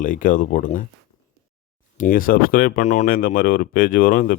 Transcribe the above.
லைக்காவது போடுங்க. நீங்கள் சப்ஸ்கிரைப் பண்ண உடனே இந்த மாதிரி ஒரு பேஜ் வரும். இந்த